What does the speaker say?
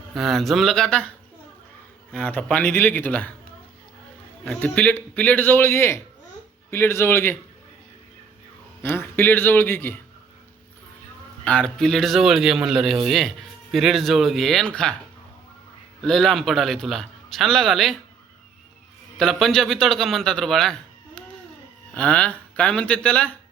हां, जमलं का आता? हां, आता पाणी दिलं की तुला. हां, ते प्लेट प्लेट जवळ घे, प्लेट जवळ घे. हां, प्लेट जवळ घे की. अरे, प्लेट जवळ घे म्हणलं रे. हो, ये प्लेट जवळ घे आणि खा. लय लांब पडाले तुला. छान लागाले. त्याला पंजाबी तडका म्हणतात रे बाळा. हां, काय म्हणतात त्याला?